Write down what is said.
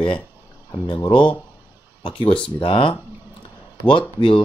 한 명으로 바뀌고 있습니다. What will